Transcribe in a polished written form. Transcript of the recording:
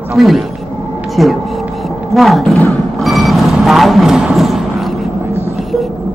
3, 2, 1. 5 minutes.